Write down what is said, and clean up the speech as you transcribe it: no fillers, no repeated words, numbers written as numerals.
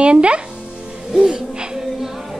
Amanda?